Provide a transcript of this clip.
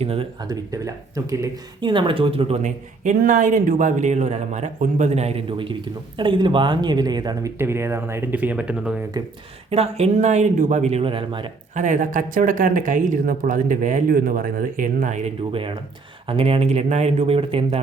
അത് വിറ്റ വില. ഓക്കെ അല്ലേ? ഇനി നമ്മുടെ ചോദ്യത്തിലോട്ട് വന്നേ. 8000 രൂപ വിലയുള്ള ഒരു അലമാര 9000 രൂപയ്ക്ക് വിൽക്കുന്നു. എടാ, ഇതിൽ വാങ്ങിയ വില ഏതാണ്, വിറ്റ വില ഏതാണെന്ന് ഐഡൻറ്റിഫൈ ചെയ്യാൻ പറ്റുന്നുണ്ടോ നിങ്ങൾക്ക്? എടാ, 8000 രൂപ വിലയുള്ള ഒരു അലമാര, അതായത് ആ കച്ചവടക്കാരന്റെ കയ്യിലിരുന്നപ്പോൾ അതിന്റെ വാല്യൂ എന്ന് പറയുന്നത് 8000 രൂപയാണ്. അങ്ങനെയാണെങ്കിൽ 8000 രൂപ ഇവിടുത്തെ എന്താണ്?